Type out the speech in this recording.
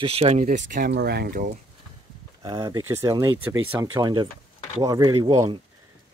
Just showing you this camera angle because there'll need to be some kind of, what I really want.